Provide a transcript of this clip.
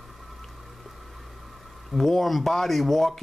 Warm body walking.